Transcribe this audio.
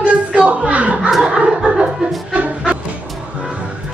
Diyos ko.